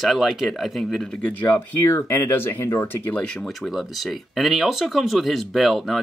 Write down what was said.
I like it. I think they did a good job here, and it doesn't hinder articulation, which we love to see. And then he also comes with his belt. Now,